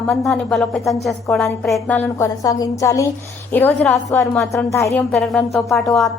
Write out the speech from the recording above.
సంబంధాన్ని బలోపేతం చేసుకోవడానికి ప్రయత్నాలను కొనసాగించాలి. ఈ రోజు రాశి వారు మాత్రం ధైర్యం పెరగడంతో పాటు.